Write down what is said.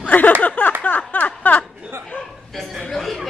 This is really